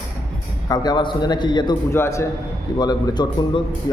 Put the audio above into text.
কালকে আবার শুনে নাকি ইয়েতেও পুজো আছে, কি বলে বলে চটকুণ্ড কি।